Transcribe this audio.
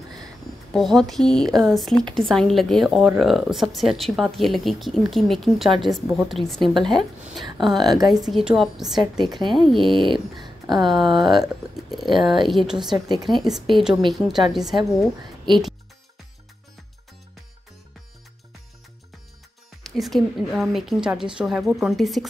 बहुत ही sleek design लगे और सबसे अच्छी बात ये लगी कि इनकी मेकिंग चार्जेस बहुत रीज़नेबल है। गाइस, ये जो आप सेट देख रहे हैं, ये जो सेट देख रहे हैं, इस पे जो मेकिंग चार्जेस है वो 8, इसके मेकिंग चार्जेस जो है वो 26।